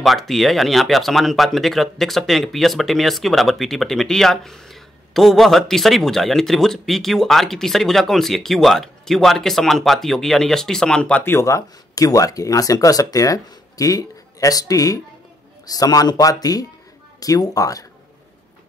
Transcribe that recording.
बांटती है, यानी यहाँ पे आप समान अनुपात में देख सकते हैं कि PS बटे में SQ बराबर PT बटे में TR। तो वह तीसरी भुजा यानी त्रिभुज PQR की तीसरी भुजा कौन सी है, QR, QR के समानुपाती होगी, यानी ST समानुपाती होगा QR के। यहाँ से हम कह सकते हैं कि ST समानुपाती QR।